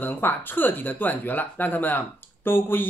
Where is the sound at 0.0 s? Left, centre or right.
Left.